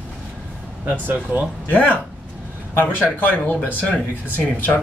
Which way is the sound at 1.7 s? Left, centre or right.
Left.